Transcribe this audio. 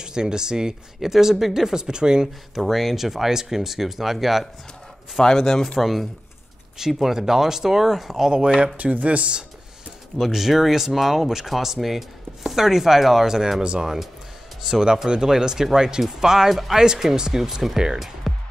Interesting to see if there's a big difference between the range of ice cream scoops. Now I've got 5 of them from cheap one at the dollar store all the way up to this luxurious model, which cost me $35 on Amazon. So without further delay, let's get right to 5 ice cream scoops compared.